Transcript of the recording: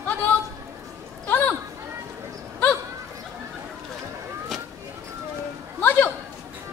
Hadap kanan. Tegak. Maju.